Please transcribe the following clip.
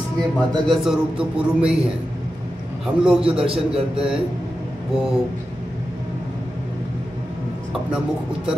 इसलिए माता का स्वरूप तो पूर्व में ही है। हम लोग जो दर्शन करते हैं वो अपना मुख उत्तर।